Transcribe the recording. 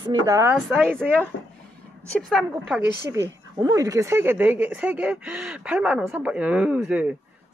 습니다. 사이즈요? 13 곱하기 12. 어머, 이렇게 3개, 4개, 3개, 8만원, 3번. 어휴, 네.